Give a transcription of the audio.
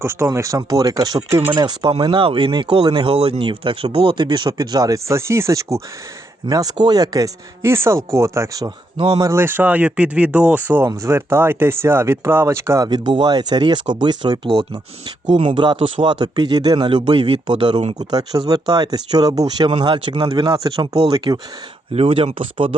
Коштовних шампорика, щоб ти мене вспоминав і ніколи не голоднів. Так що було тобі що піджарить сосісочку, м'яско якесь і салко. Так що номер лишаю під відосом. Звертайтеся, відправочка відбувається різко, швидко і плотно. Куму, брату, свату підійде на будь-який від подарунку. Так що звертайтесь. Вчора був ще мангальчик на 12 шамполиків. Людям сподобалося.